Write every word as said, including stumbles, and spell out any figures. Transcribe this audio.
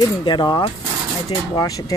Didn't get off. I did wash it down.